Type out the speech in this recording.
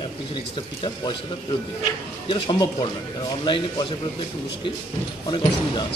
Application extra ফিটা পয়সাটা ফেরত দিতে হবে, যেটা সম্ভবপর নয়, কারণ অনলাইনে পয়সা ফেরত দেওয়া একটু মুশকিল, অনেক অসুবিধা আছে।